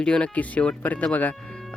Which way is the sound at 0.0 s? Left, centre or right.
Left.